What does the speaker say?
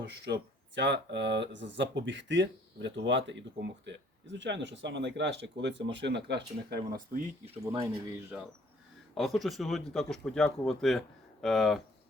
Щоб запобігти, врятувати і допомогти. І звичайно, що саме найкраще, коли ця машина, краще нехай вона стоїть і щоб вона і не виїжджала. Але хочу сьогодні також подякувати.